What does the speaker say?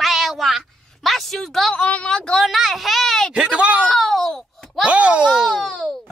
My shoes go on my go night. Hey, hit the wall. Whoa. Whoa.